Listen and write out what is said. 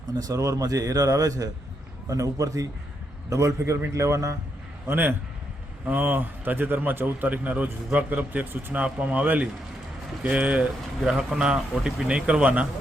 અને સર્વરમાં જે એરર આવે છે અને ઉપરથી ડબલ ફિંગરપ્રિન્ટ લેવાના. અને તાજેતરમાં 14 તારીખના રોજ વિભાગ તરફથી એક સૂચના આપવામાં આવેલી કે ગ્રાહકોના ઓટીપી નહીં કરવાના.